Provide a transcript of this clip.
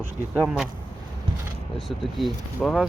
Трошки темно. Ось такий багаж.